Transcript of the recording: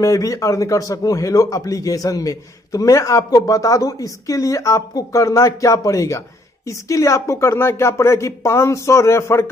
मैं भी अर्न कर सकूं हेलो एप्लीकेशन में। तो मैं आपको बता दूं इसके लिए आपको करना क्या पड़ेगा। इसके लिए आपको करना क्या पड़ेगा कि 500 रेफर।